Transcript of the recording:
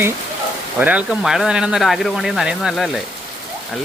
ഒരാൾക്ക് മഴ നനയണമെന്നൊരാഗ്രഹം ഉണ്ടെങ്കിൽ നനയുന്നത് നല്ലതല്ലേ?